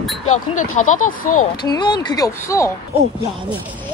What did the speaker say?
야, 근데 다 닫았어. 동묘는 그게 없어. 야, 아니야.